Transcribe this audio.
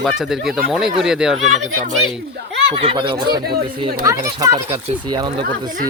বাচ্চাদেরকে তো মনে করিয়ে দেওয়ার জন্য কিন্তু আমরা এই পুকুর পাড়ে অবস্থান করতেছি এবং এখানে সাঁতার কাটতেছি, আনন্দ করতেছি।